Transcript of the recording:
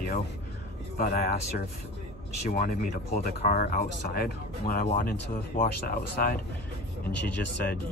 But I asked her if she wanted me to pull the car outside when I wanted to wash the outside, and she just said